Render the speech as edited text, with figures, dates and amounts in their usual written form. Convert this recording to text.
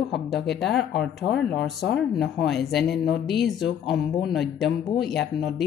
শব্দকেইটাৰ অৰ্থৰ লৰচৰ নহয়। যেনে নদী যোগ অম্বু নদ্যম্বু, ইয়াত নদী।